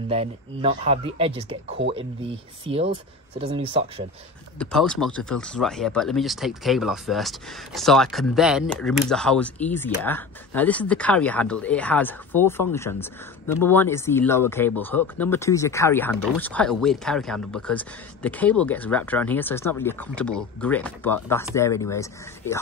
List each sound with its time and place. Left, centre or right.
0.1 s speech: centre
4.6 s speech: centre